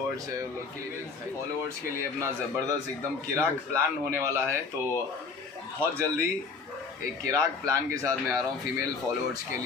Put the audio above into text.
है उन लोग के लिए, फॉलोअर्स के लिए अपना ज़बरदस्त एकदम किराक प्लान होने वाला है। तो बहुत जल्दी एक किराक प्लान के साथ मैं आ रहा हूँ फीमेल फॉलोअर्स के लिए।